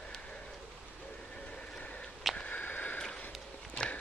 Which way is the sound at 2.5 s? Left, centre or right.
Left.